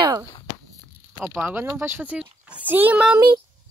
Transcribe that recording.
Opa, agora não vais fazer. See, Mommy?